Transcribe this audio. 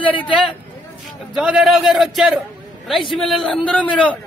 జరిగితే జోగారావు గారు వచ్చారు. రైస్ మిల్లర్లు అందరూ మీరు